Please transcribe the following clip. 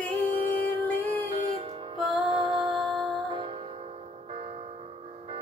Pilit pa.